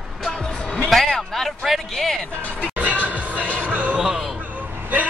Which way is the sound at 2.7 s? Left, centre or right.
Right.